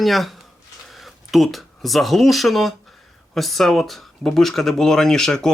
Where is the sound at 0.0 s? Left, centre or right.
Centre.